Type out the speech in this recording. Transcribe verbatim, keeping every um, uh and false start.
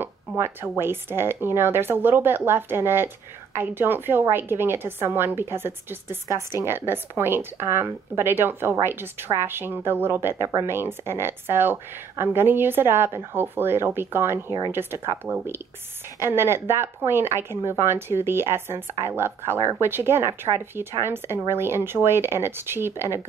Want to waste it. You know, there's a little bit left in it. I don't feel right giving it to someone because it's just disgusting at this point, um, but I don't feel right just trashing the little bit that remains in it. So I'm gonna use it up and hopefully it'll be gone here in just a couple of weeks. And then at that point, I can move on to the Essence I Love Color, which again, I've tried a few times and really enjoyed, and it's cheap and a good